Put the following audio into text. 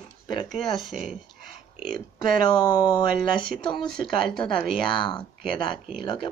¿Pero qué haces? Pero el lacito musical todavía queda aquí. Lo que